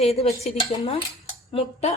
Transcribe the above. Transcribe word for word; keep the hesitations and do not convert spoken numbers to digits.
ചെയ്ത് വെച്ചിരിക്കുന്ന മുട്ട.